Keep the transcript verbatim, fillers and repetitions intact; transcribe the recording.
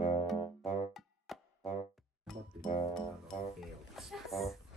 張ってあの、えー、落とします。